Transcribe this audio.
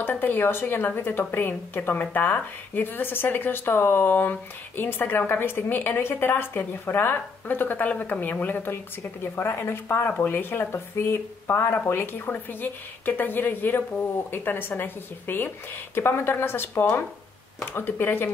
Όταν τελειώσω, για να δείτε το πριν και το μετά, γιατί όταν σας έδειξα στο Instagram κάποια στιγμή, ενώ είχε τεράστια διαφορά, δεν το κατάλαβε καμία. Μου λέγατε όλοι σιγά τη διαφορά, ενώ έχει πάρα πολύ, έχει ελαττωθεί πάρα πολύ και έχουν φύγει και τα γύρω-γύρω που ήταν σαν να έχει χυθεί. Και πάμε τώρα να σας πω ότι πήρα για